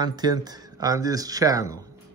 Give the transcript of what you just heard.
Content on this channel.